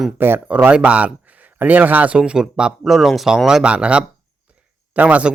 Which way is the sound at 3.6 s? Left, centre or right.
Centre.